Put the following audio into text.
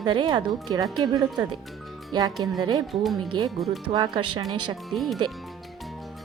ಅದು ಕೆಳಕ್ಕೆ ಬೀಳುತ್ತದೆ, ಯಾಕೆಂದರೆ ಭೂಮಿಗೆ ಗುರುತ್ವಾಕರ್ಷಣೆ ಶಕ್ತಿ ಇದೆ.